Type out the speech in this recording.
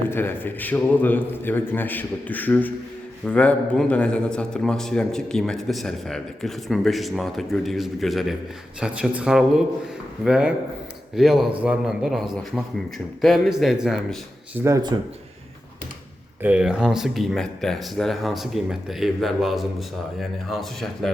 Bir tərəfi işıqlıdır, evə günəş işığı düşür və bunu da nəzərdə çatdırmaq istəyirəm ki, qiyməti də sərfəlidir. 43.500 manata gördüyünüz bu gözəl ev satışa çıxarılıb və real alıcılarla da razılaşmaq mümkündür. Dəyərli izləyicilərimiz, sizlər üçün hansı qiymətdə, sizlərə hansı qiymətdə evlər lazımdırsa, yəni hansı şərtlərdə.